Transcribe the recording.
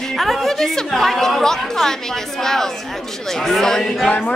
And I've heard there's some quite good rock climbing as well, actually. Do you know any climber?